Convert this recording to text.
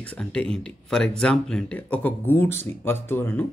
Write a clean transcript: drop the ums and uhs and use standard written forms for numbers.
అంటే ఏంటి? For example అంటే ఒక గూడ్స్ని, వస్తువులను.